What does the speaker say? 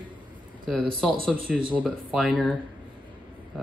The salt substitute is a little bit finer.